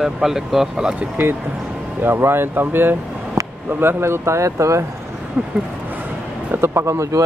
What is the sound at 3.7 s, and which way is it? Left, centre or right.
Speech, right.